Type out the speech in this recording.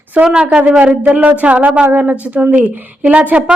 So నాకు అది వారిద్దరిలో చాలా బాగా నచ్చుతుంది. ఇలా చెప్ప.